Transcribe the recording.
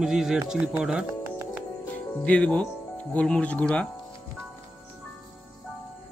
Red chilli powder দিয়ে দেবো, গোলমরিচ গুঁড়া।